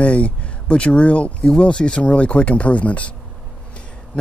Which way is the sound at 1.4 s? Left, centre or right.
Left.